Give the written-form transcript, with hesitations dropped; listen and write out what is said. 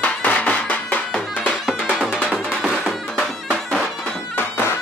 (no speech)